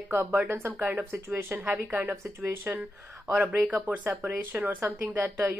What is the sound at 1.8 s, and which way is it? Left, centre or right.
Speech, right.